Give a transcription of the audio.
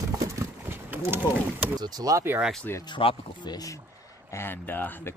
Whoa. So tilapia are actually a tropical fish, and the